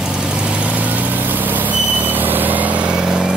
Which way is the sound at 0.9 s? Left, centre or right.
Right.